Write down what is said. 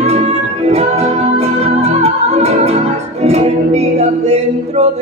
Prendidas dentro.